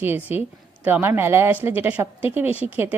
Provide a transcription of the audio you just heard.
তো আমার মেলায় আসলে যেটা সব থেকে বেশি খেতে